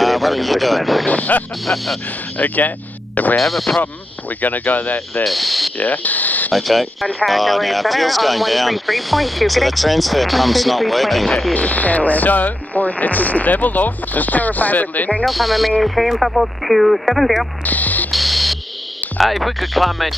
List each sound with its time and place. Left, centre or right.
0.0 s speech: centre
1.0 s speech: left
1.7 s speech: left
2.3 s speech: left
3.3 s speech: centre
4.4 s speech: left
5.2 s speech: centre
5.8 s speech: left
6.5 s speech: centre
11.5 s speech: left
15.2 s speech: centre
17.6 s speech: left
18.1 s music: centre
19.1 s speech: centre